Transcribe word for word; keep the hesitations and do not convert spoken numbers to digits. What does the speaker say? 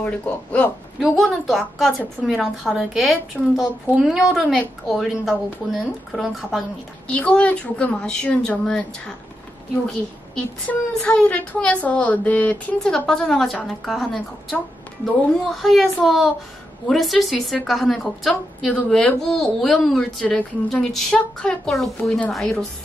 어울릴 것 같고요. 요거는 또 아까 제품이랑 다르게 좀 더 봄, 여름에 어울린다고 보는 그런 가방입니다. 이거에 조금 아쉬운 점은 자, 여기 이 틈 사이를 통해서 내 틴트가 빠져나가지 않을까 하는 걱정? 너무 하얘서 오래 쓸 수 있을까 하는 걱정? 얘도 외부 오염물질에 굉장히 취약할 걸로 보이는 아이로서.